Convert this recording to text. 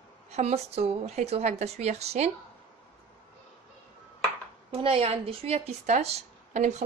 حمصته ورحيته هكذا شوية خشين. وهنايا عندي شوية pistache راني.